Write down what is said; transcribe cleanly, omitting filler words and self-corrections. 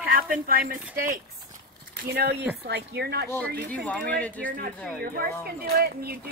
Happened by mistakes. You know, it's like you're not sure you can do it, you're not sure your horse can do it, and you do.